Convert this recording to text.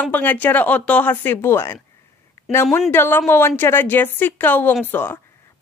Pengacara Otto Hasibuan. Namun dalam wawancara Jessica Wongso,